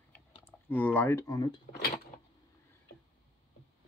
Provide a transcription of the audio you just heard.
Light on it.